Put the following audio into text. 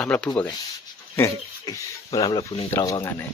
Mlebu pokoke. Malah mlebu ning terowongan.